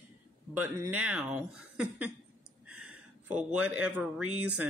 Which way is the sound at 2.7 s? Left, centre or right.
Right.